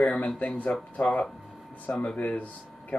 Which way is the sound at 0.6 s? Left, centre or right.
Left.